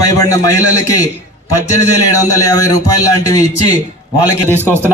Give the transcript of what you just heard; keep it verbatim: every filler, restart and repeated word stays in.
పైబడిన మహిళలకి పద్దెనిమిది వేల ఏడు వందల యాభై రూపాయలు లాంటివి ఇచ్చి వాళ్ళకి తీసుకొస్తున్నాం.